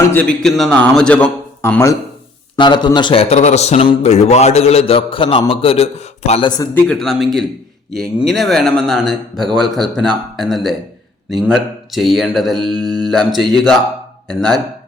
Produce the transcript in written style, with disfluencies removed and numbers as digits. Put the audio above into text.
ജപിക്കുന്ന നാമജപം, നമ്മൾ നടത്തുന്ന ക്ഷേത്ര ദർശനം, വഴിപാടുകൾ, ഇതൊക്കെ നമുക്കൊരു ഫലസിദ്ധി കിട്ടണമെങ്കിൽ എങ്ങനെ വേണമെന്നാണ് ഭഗവത് കൽപ്പന എന്നല്ലേ? നിങ്ങൾ ചെയ്യേണ്ടതെല്ലാം ചെയ്യുക, എന്നാൽ